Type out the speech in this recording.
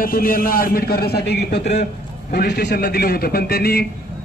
यांना ॲडमिट करण्यासाठी पत्र पोलीस स्टेशनला दिलं होतं, पण त्यांनी.